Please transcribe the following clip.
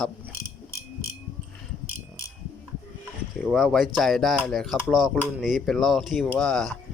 ถือว่าไว้ใจได้เลยครับรอกรุ่นนี้เป็นรอกที่ว่า